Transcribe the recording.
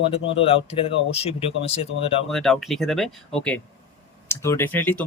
তোমাদের কোনো ডাউট থেকে থাকে, অবশ্যই ভিডিও কমেন্টসে তোমাদের ডাউট লিখে দেবে। ওকে, তো ডেফিনেটলি।